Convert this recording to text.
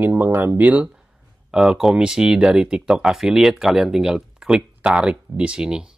Ingin mengambil komisi dari TikTok affiliate, kalian tinggal klik tarik di sini.